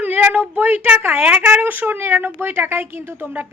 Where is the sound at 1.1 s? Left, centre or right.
Right.